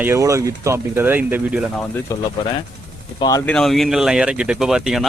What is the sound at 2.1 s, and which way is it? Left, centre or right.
Speech, centre.